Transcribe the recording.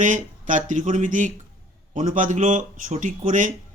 তার ত্রিকোণমিতিক অনুপাতগুলো সঠিক করে।